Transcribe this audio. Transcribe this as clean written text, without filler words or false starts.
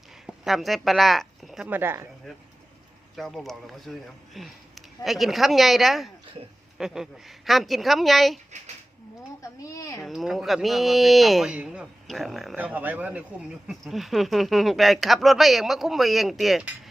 ตำใส่ปลาร้าธรรมดา เจ้าบ่บอกเลยว่าซื้อหยัง ไอ้กินคำใหญ่เด้อ ห้ามกินคำใหญ่ หมูก็มี หมูก็มี มามามา เจ้าผ้าใบบ่ทันได้คุ้มอยู่ ไปขับรถมาเองมาคุ้มมาเองเตี้ย